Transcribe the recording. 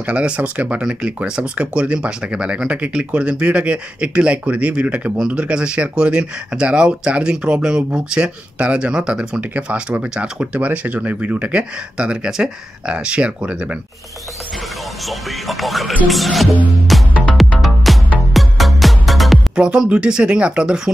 কালারের সাবস্ক্রাইব বাটনে ক্লিক করে সাবস্ক্রাইব করে দিন, পাশে থেকে বেল আইকনটাকে ক্লিক করে দিন, ভিডিওটাকে একটি লাইক করে দিয়ে ভিডিওটাকে বন্ধুদের কাছে শেয়ার করে দিন। যারাও চার্জিং প্রবলেমে ভুগছে তারা যেন তাদের ফোনটিকে ফাস্টভাবে চার্জ করতে পারে সেজন্য এই ভিডিওটাকে তাদের কাছে শেয়ার করে দেবেন। প্রথম দুইটি সেটিং আপনাদের ফোন।